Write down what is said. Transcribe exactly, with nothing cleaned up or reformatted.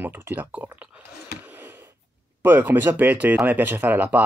Tutti d'accordo. Poi, come sapete, a me piace fare la